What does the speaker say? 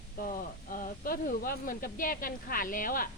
ก็ถือว่าเหมือนกับแยกกันขาดแล้วอ่ะ